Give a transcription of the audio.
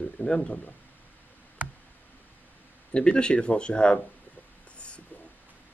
In Tundra. In the beta sheet, of course, you have.